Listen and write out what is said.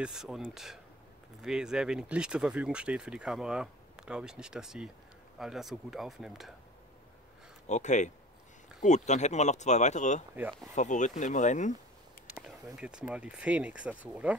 Ist und sehr wenig Licht zur Verfügung steht für die Kamera, glaube ich nicht, dass die all das so gut aufnimmt. Okay, gut, dann hätten wir noch zwei weitere Favoriten im Rennen. Dann nehme ich jetzt mal die Fenix dazu, oder?